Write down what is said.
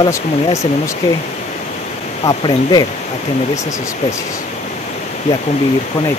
Las comunidades tenemos que aprender a tener estas especies y a convivir con ellas.